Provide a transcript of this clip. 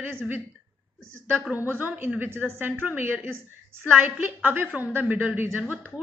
Is with the chromosome in which the centromere is slightly away from the middle region. वो